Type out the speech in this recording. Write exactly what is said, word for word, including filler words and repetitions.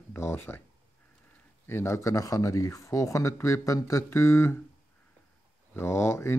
Daar is hy. En nou kan ek gaan na die volgende twee punte toe. Daar en.